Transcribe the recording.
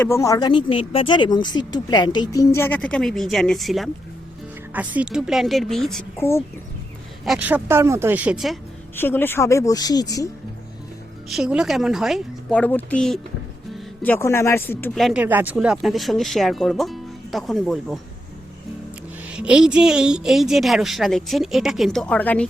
এবং organic net বাজার এবং seed two plant, এই তিন জায়গা থেকে আমি বীজ এনেছিলাম। আর সিড টু প্ল্যান্টের বীজ খুব এক সপ্তাহের মতো এসেছে, সেগুলো সবে বসিয়েছি। সেগুলো কেমন হয় পরবর্তী যখন আমার সিড টু প্ল্যান্টের গাছগুলো আপনাদের সঙ্গে শেয়ার করব তখন বলবো। এই যে ঢ্যাঁড়সটা দেখছেন, এটা কিন্তু অর্গানিক।